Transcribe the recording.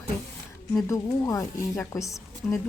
Недолуга і якось не.